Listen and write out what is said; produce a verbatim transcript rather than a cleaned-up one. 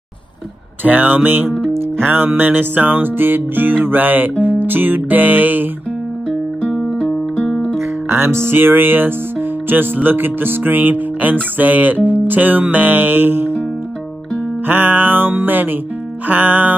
Tell me, how many songs did you write today? I'm serious, just look at the screen and say it to me. How many, how